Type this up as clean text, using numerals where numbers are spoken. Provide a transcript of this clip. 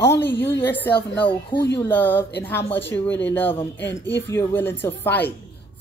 Only you yourself know who you love and how much you really love them, and if you're willing to fight.